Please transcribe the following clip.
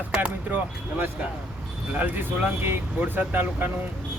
નમસ્કાર મિત્રો. નમસ્કાર. લાલજી સોલંકી, બોરસદ તાલુકાનું.